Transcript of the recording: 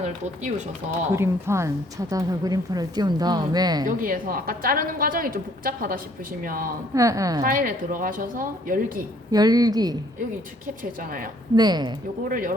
또 띄우셔서 그림판 찾아서 그림판을 띄운 다음에 여기에서 아까 자르는 과정이 좀 복잡하다 싶으시면 예. 파일에 들어가셔서 열기. 열기. 여기 캡처했잖아요. 네. 요거를.